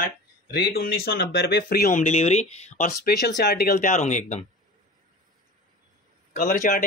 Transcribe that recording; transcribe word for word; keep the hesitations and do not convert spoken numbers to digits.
Rate उन्नीस सौ नब्बे रुपये, free home delivery और स्पेशल से आर्टिकल तैयार होंगे एकदम। Colour chart.